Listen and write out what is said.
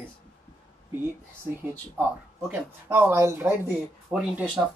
PCHR. Okay, now I'll write the orientation of